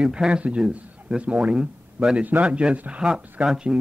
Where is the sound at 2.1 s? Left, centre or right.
Right.